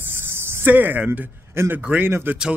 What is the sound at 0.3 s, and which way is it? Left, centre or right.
Spray, right.